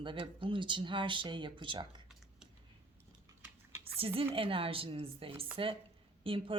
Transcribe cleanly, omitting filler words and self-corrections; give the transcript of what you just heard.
Ve bunun için her şeyi yapacak. Sizin enerjinizde ise.